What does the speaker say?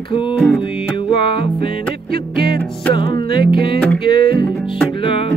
Cool you off, and if you get some, they can get you love.